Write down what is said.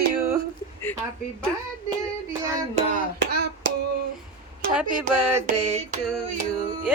You. Happy birthday, dear Apu. Happy birthday to you.